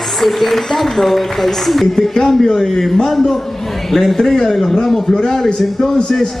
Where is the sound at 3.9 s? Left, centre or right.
Centre.